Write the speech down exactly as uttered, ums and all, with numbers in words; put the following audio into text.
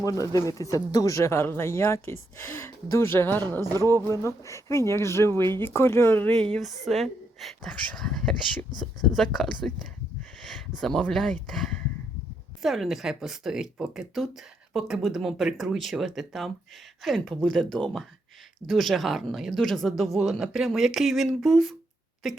Можна дивитися, дуже гарна якість, дуже гарно зроблено. Він як живий, і кольори, і все. Так що, якщо заказуйте, замовляйте. Ставлю, нехай постоїть поки тут, поки будемо прикручувати там. Хай він побуде вдома. Дуже гарно, я дуже задоволена. Прямо який він був, такий.